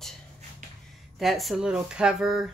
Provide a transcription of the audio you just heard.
That's a little cover.